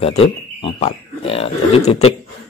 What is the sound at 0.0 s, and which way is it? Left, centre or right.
A man's voice, centre.